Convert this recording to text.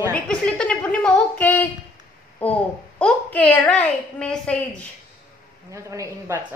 Di pislito ni po nimo okay. Oh, okay, right message. Ano sa man inbox?